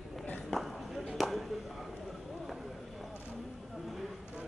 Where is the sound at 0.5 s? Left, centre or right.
Centre.